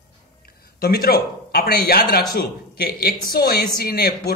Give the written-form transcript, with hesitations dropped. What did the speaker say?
તો મિત્રો, આપણે યાદ રાખશું કે 180 ને